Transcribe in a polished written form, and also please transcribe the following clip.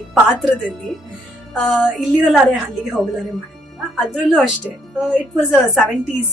ಪಾತ್ರದಲ್ಲಿ ಇಲ್ಲಿರಲಾರೆ ಅಲ್ಲಿಗೆ ಹೋಗಲಾರೆ ಮಾಡಿದ್ನಲ್ಲ, ಅದ್ರಲ್ಲೂ ಅಷ್ಟೇ, it was 70s.